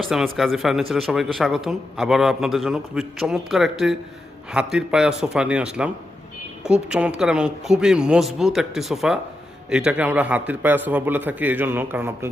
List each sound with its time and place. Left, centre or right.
0.3 s a man's voice: centre